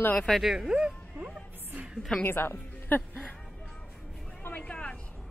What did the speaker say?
No, if I do. Oops. Tummy's out. Oh my gosh.